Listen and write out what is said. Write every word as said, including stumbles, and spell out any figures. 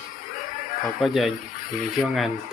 เขาก็จะอยู่ในช่วงงาน